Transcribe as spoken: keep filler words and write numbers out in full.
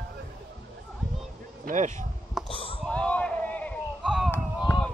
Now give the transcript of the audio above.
Finish.